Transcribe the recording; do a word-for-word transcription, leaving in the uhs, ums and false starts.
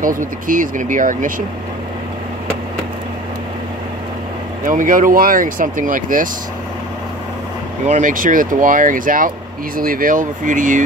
Comes with the key is gonna be our ignition. Now when we go to wiring something like this, you wanna make sure that the wiring is out, easily available for you to use.